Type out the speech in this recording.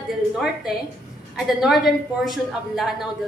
Del Norte, and the northern portion of Lanao del